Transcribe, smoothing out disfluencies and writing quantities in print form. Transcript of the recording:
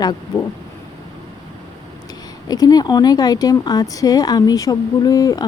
রাখবো। এখানে অনেক আইটেম আছে, আমি সবগুলোই।